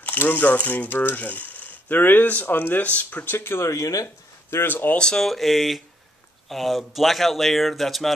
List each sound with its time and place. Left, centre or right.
0.0 s speech: left
3.3 s speech: left
3.6 s speech: left
4.6 s speech: left
4.9 s speech: centre